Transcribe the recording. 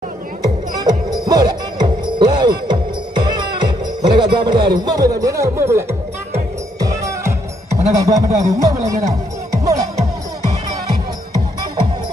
မှုတ်လိုက်လာပြီ။မနကသွားမတတ်ဘူးမှုတ်ပေးလိုက်မျက်နှာမှုတ်ပေးလိုက်။မနကသွားမတတ်ဘူးမှုတ်ပေးလိုက်မျက်နှာမှုတ်လိုက်။